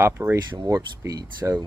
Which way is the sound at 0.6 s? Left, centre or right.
Right.